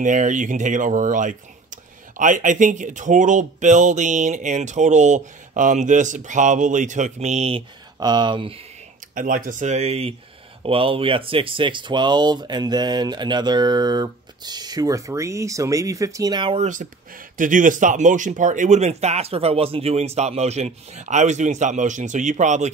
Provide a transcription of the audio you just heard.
There, you can take it over like, I think total building and total, this probably took me, I'd like to say, well, we got 6, 6, 12, and then another 2 or 3, so maybe 15 hours to do the stop motion part. It would have been faster if I wasn't doing stop motion. I was doing stop motion, so you probably